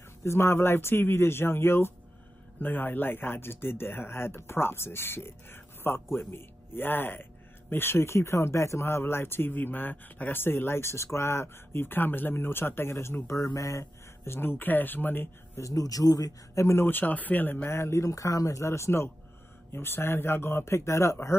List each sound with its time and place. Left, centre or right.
0.2 s speech: left
15.6 s speech: left